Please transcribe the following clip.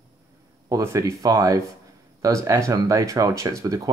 or the 35, those Atom Bay Trail chips with the